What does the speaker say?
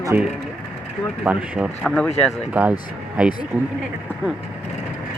যে বানেশ্বর সামনে বসে আছে girls high school.